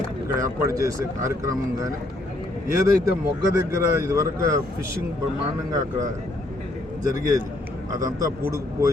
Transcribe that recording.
ఇక్కడ ఏర్పాటు చేసే కార్యక్రమం కానీ, ఏదైతే మొగ్గ దగ్గర ఇదివరకు ఫిషింగ్ బ్రహ్మాండంగా అక్కడ జరిగేది అదంతా పూడుకుపోయి.